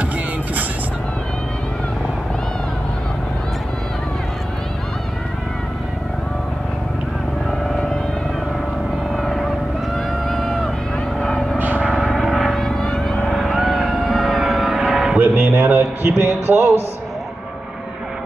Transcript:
Game consists. Whitney and Anna keeping it close.